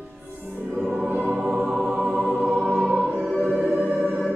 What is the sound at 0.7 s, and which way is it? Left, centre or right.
Choir, right.